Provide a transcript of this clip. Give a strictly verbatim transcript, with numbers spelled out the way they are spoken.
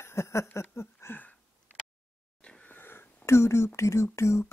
Doo doop doo doop doop.